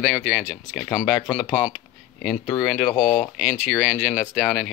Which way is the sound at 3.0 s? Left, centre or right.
Centre.